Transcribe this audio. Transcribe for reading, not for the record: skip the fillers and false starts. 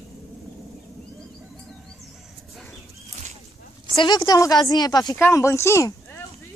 Você viu que tem um lugarzinho aí pra ficar, um banquinho? É, eu vi.